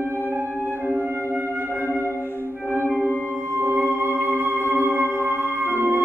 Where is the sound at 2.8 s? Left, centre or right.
Right.